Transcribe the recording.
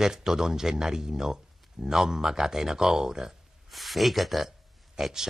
Certo don Gennarino, n'ommo ca tene core, fegato e.